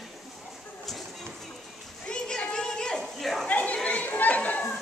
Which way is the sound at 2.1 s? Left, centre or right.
Centre.